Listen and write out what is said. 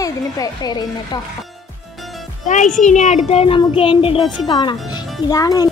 ഇതിന് പെയർ ചെയ്യുന്നത് കേട്ടോ. ഗൈസ്, ഇനി അടുത്തത് നമുക്ക് എന്റെ ഡ്രസ്സ് കാണാം. ഇതാണ്.